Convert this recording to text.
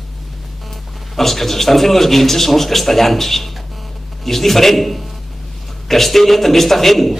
Els que ens estan fent les guitzes són els castellans. I és diferent. Castella també està fent.